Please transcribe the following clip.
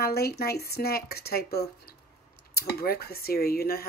My late night snack type of breakfast cereal. You know how